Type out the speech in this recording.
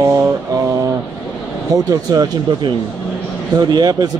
Hotel search and booking. So the app is